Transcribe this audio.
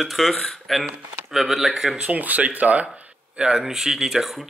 Terug en we hebben lekker in de zon gezeten daar. Ja, nu zie ik niet echt goed.